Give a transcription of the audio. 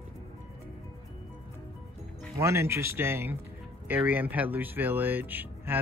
One interesting area in Peddler's Village.